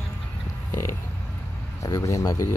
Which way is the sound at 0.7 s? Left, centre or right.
Left.